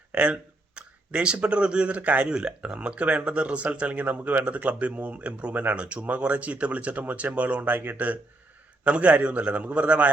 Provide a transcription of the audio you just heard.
ദേഷ്യപ്പെട്ട് റിവ്യൂ ചെയ്തിട്ട് കാര്യമില്ല. നമുക്ക് വേണ്ടത് റിസൾട്ട് അല്ലെങ്കിൽ നമുക്ക് വേണ്ടത് ക്ലബ് ഇമ്പ്രൂവ്മെന്റ് ആണ്. ചുമ്മാ കുറേ ചീത്ത വിളിച്ചിട്ടും ഒച്ചയും ബഹളം ഉണ്ടാക്കിയിട്ട് നമുക്ക് കാര്യമൊന്നുമില്ല. നമുക്ക് വെറുതെ.